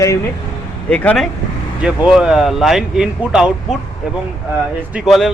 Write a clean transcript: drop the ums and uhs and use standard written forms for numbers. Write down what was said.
Unit. এখানে যে line input output এবং এসডি কলের।